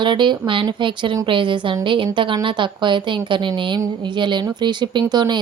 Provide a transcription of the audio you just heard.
Already manufacturing prices అండి. ఇంతకన్నా తక్కువ అయితే ఇంకా నేను ఏం ఇయ్యలేను. ఫ్రీ షిప్పింగ్తోనే.